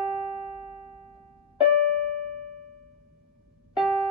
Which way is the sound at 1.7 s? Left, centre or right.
Right.